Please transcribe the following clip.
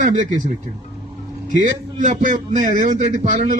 నా మీద కేసు పెట్టాడు. కేసులు తప్ప ఉన్నాయా రేవంత్ రెడ్డి పాలనలో?